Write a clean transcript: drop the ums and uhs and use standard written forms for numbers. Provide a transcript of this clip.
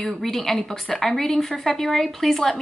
You reading any books that I'm reading for February? Please let me